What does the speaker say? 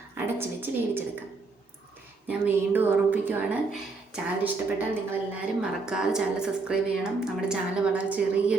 അടച്ച് വെച്ച് വേവിച്ചെടുക്കാം. ഞാൻ വീണ്ടും ഓർമ്മിപ്പിക്കുവാണ്, ചാനൽ ഇഷ്ടപ്പെട്ടാൽ നിങ്ങളെല്ലാവരും മറക്കാതെ ചാനൽ സബ്സ്ക്രൈബ് ചെയ്യണം. നമ്മുടെ ചാനൽ വളരെ ചെറിയ.